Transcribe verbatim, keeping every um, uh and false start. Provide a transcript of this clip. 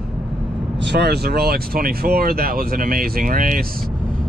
As far as the Rolex twenty-four, that was an amazing race.